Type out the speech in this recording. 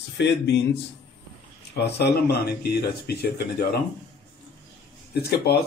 सफ़ेद बीन्स का सालन बनाने की रेसिपी शेयर करने जा रहा हूँ। इसके पास।